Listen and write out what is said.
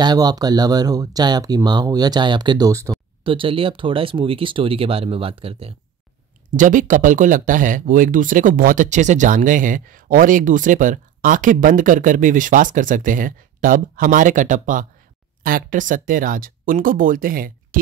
चाहे वो आपका लवर हो, चाहे आपकी माँ हो या चाहे आपके दोस्त हो। तो चलिए अब थोड़ा इस मूवी की स्टोरी के बारे में बात करते हैं। जब एक कपल को लगता है वो एक दूसरे को बहुत अच्छे से जान गए हैं और एक दूसरे पर आंखें बंद कर कर भी विश्वास कर सकते हैं, तब हमारे कटप्पा एक्टर सत्यराज उनको बोलते हैं कि।